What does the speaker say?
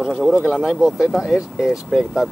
Os aseguro que la Ninebot Z es espectacular.